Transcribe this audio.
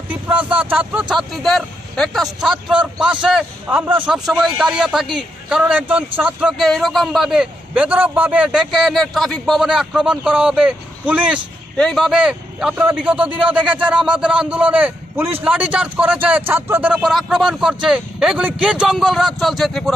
তিপ্রাসা ছাত্রছাত্রীদের একটা ছাত্রর পাশে আমরা সবসময় দাঁড়িয়ে থাকি, কারণ একজন ছাত্রকে এরকমভাবে বেধড়কভাবে ডেকে এনে ট্রাফিক ভবনে আক্রমণ করা হবে, পুলিশ এইভাবে, আপনারা বিগত দিনেও দেখেছেন আমাদের আন্দোলনে পুলিশ লাঠিচার্জ করেছে, ছাত্রদের উপর আক্রমণ করছে। এগুলি কি জঙ্গল রাজ চলছে ত্রিপুরা?